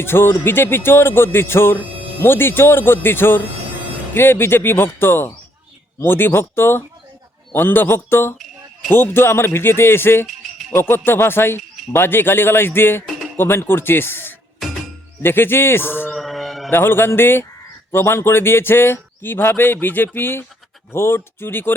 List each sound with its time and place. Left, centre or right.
0.0 s speech: left
16.0 s mantra: centre
16.7 s speech: left